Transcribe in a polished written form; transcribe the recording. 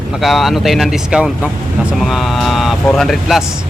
Naka ano tayo ng discount, no? Nasa mga 400 plus.